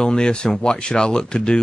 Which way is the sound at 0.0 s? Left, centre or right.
Centre.